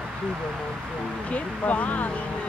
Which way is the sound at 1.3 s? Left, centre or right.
Left.